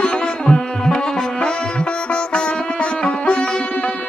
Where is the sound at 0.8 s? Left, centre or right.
Centre.